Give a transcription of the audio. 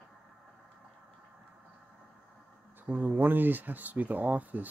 So one of these has to be the office.